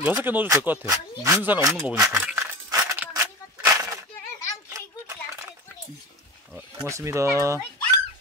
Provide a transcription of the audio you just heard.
6개 넣어도 될 것 같아요. 있는 사람 없는 거 보니까. 난 개구리야, 개구리. 고맙습니다.